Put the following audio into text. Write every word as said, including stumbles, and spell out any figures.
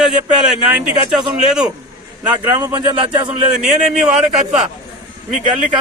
చెప్పాలి, నా ఇంటికి అత్యాసం లేదు, నా గ్రామ పంచాయతీ అత్యాసం లేదు, నేనే మీ వాడకి వస్తా, మీ గల్లీకి.